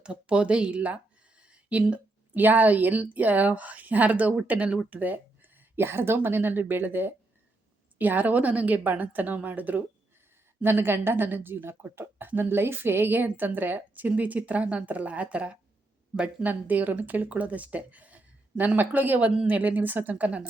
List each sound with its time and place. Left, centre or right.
0.0 s speech: centre